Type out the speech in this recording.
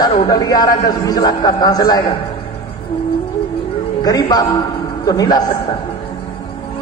Hotel ही आ रहा है 10-20 लाख का, कहां से लाएगा? गरीब बाप तो नहीं ला सकता।